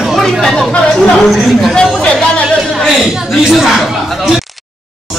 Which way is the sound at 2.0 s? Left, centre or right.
Left.